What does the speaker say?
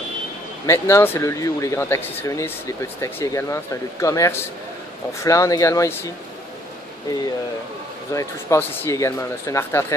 Maintenant, c'est le lieu où les grands taxis se réunissent, les petits taxis également. C'est un lieu de commerce. On flâne également ici. Et vous aurez tout se passe ici également. C'est une artère très